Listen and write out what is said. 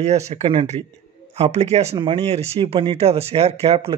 Second entry, application மணியை receive பண்ணிவிட்டு அதை ஷேர் கேபிட்டல்.